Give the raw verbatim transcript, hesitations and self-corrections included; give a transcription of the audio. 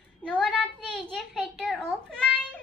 Navratri is a festival of nine.